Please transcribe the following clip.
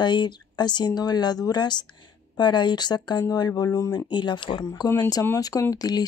A ir haciendo heladuras para ir sacando el volumen y la forma. Comenzamos con utilizar.